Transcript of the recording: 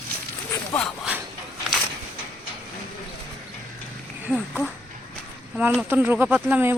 বাবা, আমার মতন রোগা পাতলা মেয়ে।